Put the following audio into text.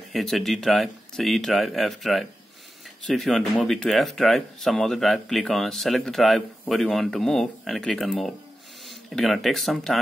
It's a D drive, it's a E drive, F drive. So if you want to move it to F drive, some other drive, click on select the drive where you want to move and click on move. It's gonna take some time.